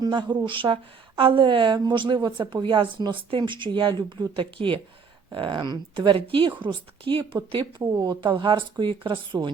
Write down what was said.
Груша, але, можливо, це пов'язано з тим, що я люблю такі тверді, хрусткі по типу талгарської красуні.